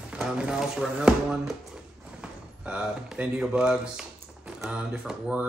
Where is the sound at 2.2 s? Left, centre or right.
Centre.